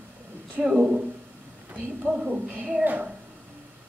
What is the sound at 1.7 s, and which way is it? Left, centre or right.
A woman's voice, right.